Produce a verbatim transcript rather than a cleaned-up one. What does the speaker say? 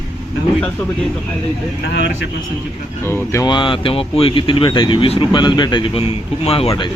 दहावी सोबत यायचो खायला इथे. दहा वर्षापासूनची प्रथा. हो, तेव्हा तेव्हा पोहे कितीला भेटायचे? वीस रुपयालाच भेटायचे, पण खूप महाग वाटायचे.